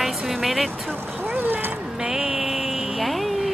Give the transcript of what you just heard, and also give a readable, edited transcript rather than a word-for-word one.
Guys, we made it to Portland, Maine. Yay!